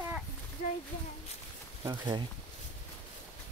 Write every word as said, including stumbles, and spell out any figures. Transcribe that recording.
Okay.